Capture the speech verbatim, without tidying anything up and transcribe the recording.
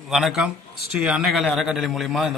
வணக்கம். ஸ்ரீ அன்னைகாளி அறக்கட்டளை மூலிமா இந்த.